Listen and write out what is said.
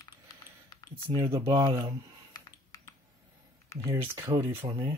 It's near the bottom. And here's Kodi for me.